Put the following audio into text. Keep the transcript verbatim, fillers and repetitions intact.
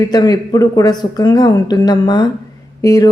జీవితం ఎప్పుడు కూడా సుఖంగా ఉంటుందమ్మా. ఈ.